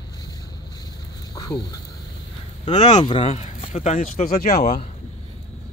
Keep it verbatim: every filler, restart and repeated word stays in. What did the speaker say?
Kurde. No dobra, pytanie, czy to zadziała.